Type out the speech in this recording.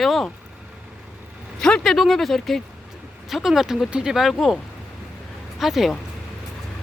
절대 농협에서 이렇게 적금 같은 거 들지 말고 하세요.